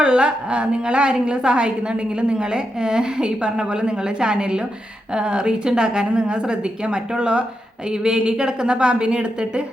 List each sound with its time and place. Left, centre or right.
0.0 s a woman's voice: right
7.9 s a woman's voice: right